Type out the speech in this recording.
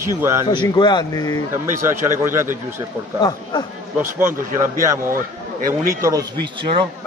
5 anni. Fa 5 anni. A me c'è le coordinate giuste portate. Lo sponsor ce l'abbiamo, è un italo svizzero.